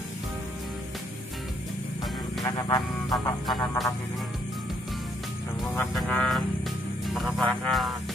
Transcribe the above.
Hadir di hadapan Bapak pada malam ini sehubungan dengan merubahnya.